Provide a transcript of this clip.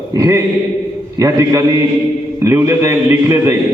हे या ठिकाणी लिहिले जाईल, लिखले जाईल.